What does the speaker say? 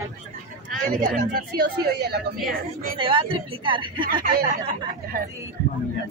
Tiene que alcanzar sí o sí hoy día la comida. Se va a triplicar. Tiene que triplicar. Sí.